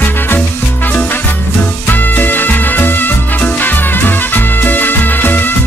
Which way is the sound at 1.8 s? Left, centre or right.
Left.